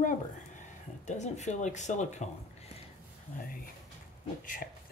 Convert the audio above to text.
Rubber. It doesn't feel like silicone. I will check.